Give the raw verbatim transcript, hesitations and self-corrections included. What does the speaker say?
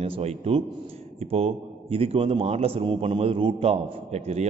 Y two இப்போது இதுக்கு வந்து மாடலஸ் ரிமூவ் பண்ணும்போது root of X real.